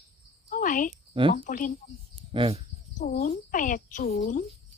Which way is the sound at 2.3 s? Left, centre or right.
Right.